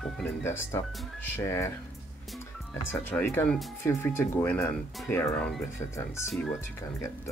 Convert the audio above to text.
Open in desktop, share, etc. You can feel free to go in and play around with it and see what you can get.